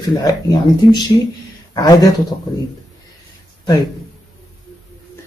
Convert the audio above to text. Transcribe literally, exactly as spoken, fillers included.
في الع... يعني تمشي عادات وتقاليد. طيب.